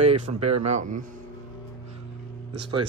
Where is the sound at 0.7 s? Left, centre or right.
Right.